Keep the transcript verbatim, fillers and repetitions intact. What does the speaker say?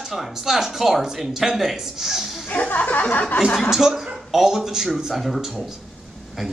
Time slash cars in ten days. If you took all of the truths I've ever told, and